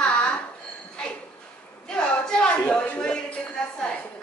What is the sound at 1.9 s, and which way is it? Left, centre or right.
A woman's voice, centre.